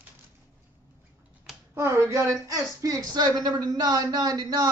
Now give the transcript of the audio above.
All right, we've got an SP Excitement number to 999.